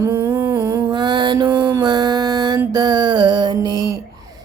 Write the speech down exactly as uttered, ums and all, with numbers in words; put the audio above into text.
હનુમંતને.